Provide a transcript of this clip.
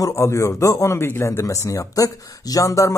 Alıyordu. Onun bilgilendirmesini yaptık. Jandarma